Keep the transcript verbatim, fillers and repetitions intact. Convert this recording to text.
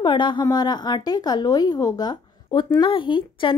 बड़ा हमारा आटे का लोई होगा उतना ही चने।